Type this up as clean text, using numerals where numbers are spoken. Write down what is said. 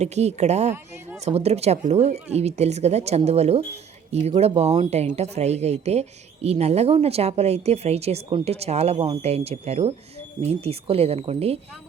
ఇక్కడ సముద్రపు చేపలు ఇవి తెలుసు కదా, చందువలు. ఇవి కూడా బాగుంటాయంట ఫ్రైగా అయితే. ఈ నల్లగా ఉన్న చేపలు అయితే ఫ్రై చేసుకుంటే చాలా బాగుంటాయని చెప్పారు. మేము తీసుకోలేదనుకోండి.